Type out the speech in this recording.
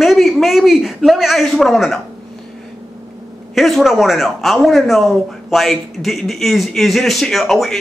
Maybe, here's what I want to know. Here's what I want to know. I want to know, like, is it a...